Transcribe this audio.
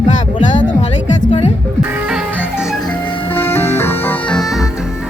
বাহ, ভোলাদা তো ভালোই কাজ করে।